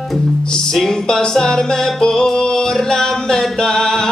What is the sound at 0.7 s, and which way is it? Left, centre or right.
Music, centre.